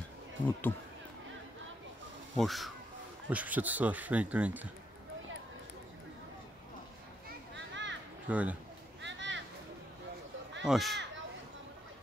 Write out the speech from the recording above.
Unuttum. Hoş. Hoş bir çatısı var. Renkli renkli. Şöyle. Hoş.